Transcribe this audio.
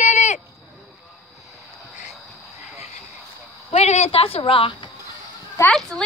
Did it! Wait a minute, that's a rock. That's